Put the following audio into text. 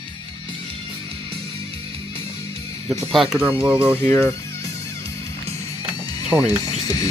You get the Pachyderm logo here. Tony is just a